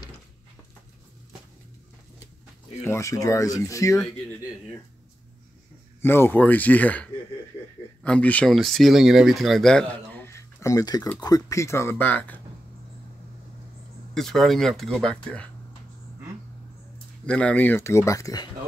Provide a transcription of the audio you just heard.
Washer dryers in here. Get it in here. No worries, yeah. I'm just showing the ceiling and everything like that. I'm going to take a quick peek on the back. This way I don't even have to go back there. Then I don't even have to go back there.